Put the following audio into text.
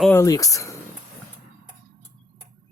OLX.